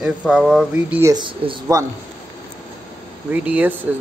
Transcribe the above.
If our VDS is 1, VDS is